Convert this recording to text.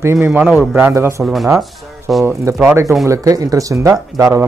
ப்ரீமியமான ஒரு பிராண்டை தான் சொல்லுவேன் நான். ஸோ இந்த ப்ராடக்ட் உங்களுக்கு இன்ட்ரெஸ்ட் இருந்தால் தாராளமாக.